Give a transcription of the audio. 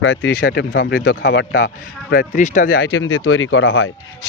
প্রায় 30 আইটেম সমৃদ্ধ খাবারটা প্রায় 30টা যে আইটেম দিয়ে তৈরি করা হয়।